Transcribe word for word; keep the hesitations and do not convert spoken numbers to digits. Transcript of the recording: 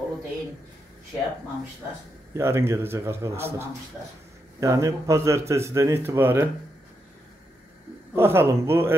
Dolu değil, şey yapmamışlar. Yarın gelecek arkadaşlar. Almamışlar. Yani pazartesiden itibaren bakalım bu.